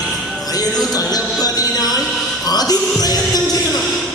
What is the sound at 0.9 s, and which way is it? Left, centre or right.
Music, left.